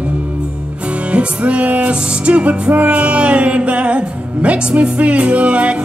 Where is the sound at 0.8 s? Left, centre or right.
Right.